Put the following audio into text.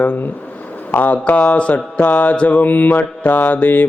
ආකාසට්ඨා ච බුම්මට්ඨා.